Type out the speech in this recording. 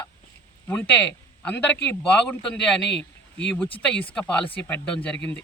ఉంటే అందరికీ బాగుంటుంది అని ఈ ఉచిత ఇసుక పాలసీ పెట్టడం జరిగింది.